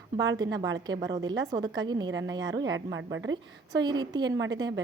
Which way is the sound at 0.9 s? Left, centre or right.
Centre.